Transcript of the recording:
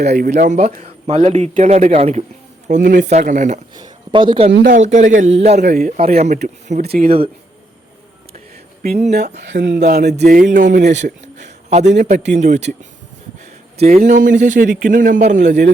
ലൈവിലാകുമ്പോൾ നല്ല ഡീറ്റെയിൽ ആയിട്ട് കാണിക്കും, ഒന്നും മിസ്സാക്കണ്ട തന്നെ. അപ്പോൾ അത് കണ്ട ആൾക്കാരൊക്കെ എല്ലാവർക്കും അറിയാൻ പറ്റും ഇവർ ചെയ്തത്. പിന്നെ എന്താണ് ജയിൽ നോമിനേഷൻ, അതിനെ പറ്റിയും ചോദിച്ച്. ജയിൽ നോമിനേഷൻ ശരിക്കും ഞാൻ പറഞ്ഞില്ല, ജയിൽ.